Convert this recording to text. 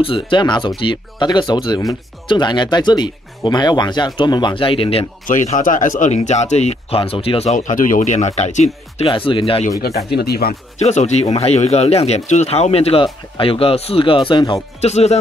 指这样拿手机，它这个手指我们正常应该在这里，我们还要往下，专门往下一点点，所以它在 S20+ 这一款手机的时候，它就有点了改进，这个还是人家有一个改进的地方。这个手机我们还有一个亮点，就是它后面这个还有个4个摄像头，这4个摄像。